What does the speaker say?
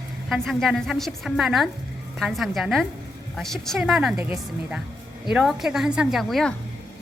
한 상자는 33만원, 반 상자는 17만원 되겠습니다. 이렇게가 한 상자고요.